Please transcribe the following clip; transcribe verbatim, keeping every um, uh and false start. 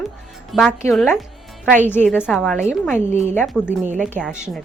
ബാക്കിയുള്ള ഫ്രൈ ചെയ്ത സവാളയും മല്ലിയില, പുതിനയില, കാഷ്നട്ട്.